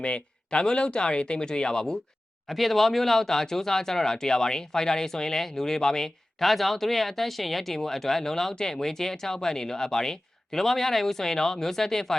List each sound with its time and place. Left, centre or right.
0.0 s speech: left
2.5 s speech: centre